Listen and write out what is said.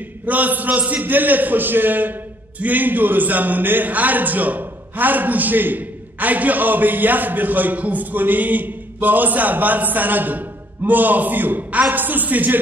راست راستی دلت خوشه. توی این دور زمونه هر جا هر گوشه اگه آب یخ بخوای کوفت کنی، باز اول سند و معافی و عکس و سجل.